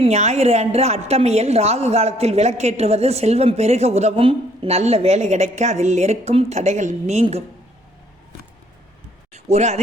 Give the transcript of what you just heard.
ஞாயிறு அன்று அட்டமியில் ராகு காலத்தில் விளக்கேற்றுவது செல்வம் பெருக உதவும். நல்ல வேலை கிடைக்க அதில் இருக்கும் தடைகள் நீங்கும். ஒரு.